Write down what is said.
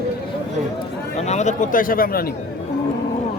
কারণ আমাদের প্রত্যয় হিসাবে আমরা নিব।